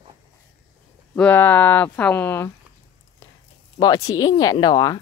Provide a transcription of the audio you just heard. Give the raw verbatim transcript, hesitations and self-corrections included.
Vừa phòng bọ trĩ nhện đỏ.